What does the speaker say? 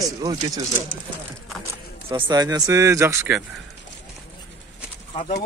Ой, кечиресиз. Состояниясы жакшы экен.